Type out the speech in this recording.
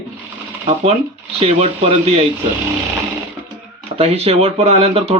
आपण शेवटपर्यंत यायचं. आता हे शेवटपर्यंत आल्यानंतर थोडं.